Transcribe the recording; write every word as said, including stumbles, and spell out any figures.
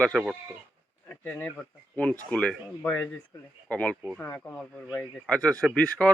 ক্লাসে পড়তো? ট্রেনে পড়তো। কোন স্কুলে? বয়েজ স্কুলে। কমলপুর। হ্যাঁ, কমলপুর বয়েজ। আচ্ছা, সে বিষ খাওয়ার।